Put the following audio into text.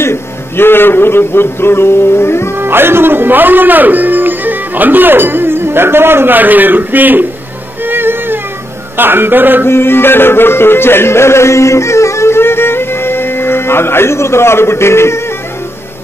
ఏవురు పుత్రుడు, ఐదుగురు కుమారులున్నారు. అందులో పెద్దవాడున్నాడే రుక్మి. అందర గుండెల బొట్టు చెల్లెలై ఐదుగురు తర్వాత పుట్టింది.